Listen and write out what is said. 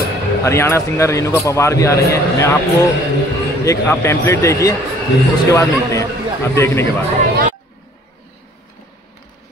Haryana singer Renuka Pawar भी आ रही हैं। मैं आपको एक आप पैम्पलेट देखिए, उसके बाद मिलते हैं आप देखने के बाद।